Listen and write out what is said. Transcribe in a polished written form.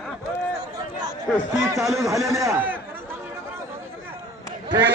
कुस्ती चालू झालेल्या.